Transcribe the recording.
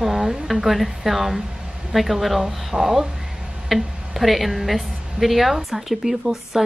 Home, I'm going to film like a little haul and put it in this video. Such a beautiful